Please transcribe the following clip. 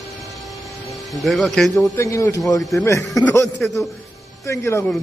내가 개인적으로 땡기는 걸 좋아하기 때문에 너한테도 땡기라고.